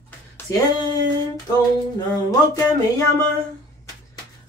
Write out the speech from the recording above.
Siento una voz que me llama.